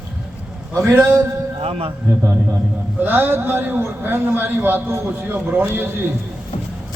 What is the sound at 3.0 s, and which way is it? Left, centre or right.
A man's voice, right.